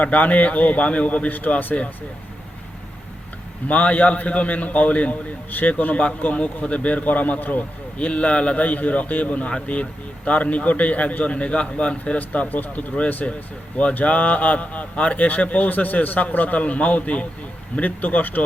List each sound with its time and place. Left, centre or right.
0.0 s a man's voice: left
3.7 s a man's voice: left